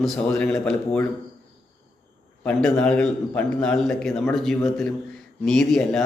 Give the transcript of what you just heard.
സഹോദരങ്ങളെ, പലപ്പോഴും പണ്ട് നാളിലൊക്കെ നമ്മുടെ ജീവിതത്തിലും നീതിയല്ല.